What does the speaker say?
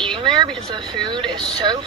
Eating there because the food is so